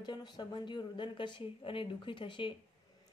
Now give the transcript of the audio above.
સંબંધીઓ રુદન કરશે અને દુઃખી થશે.